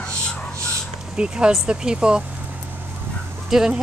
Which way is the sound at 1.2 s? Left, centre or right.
Centre.